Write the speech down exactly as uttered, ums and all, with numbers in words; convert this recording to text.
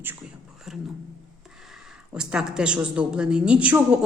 Я поверну. Ось так теж оздоблений. Нічого.